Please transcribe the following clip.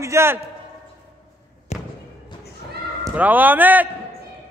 Güzel. Bravo Ahmet.